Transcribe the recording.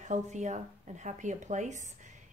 Healthier and happier place.